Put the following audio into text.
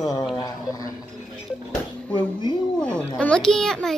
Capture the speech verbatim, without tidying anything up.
I'm looking at my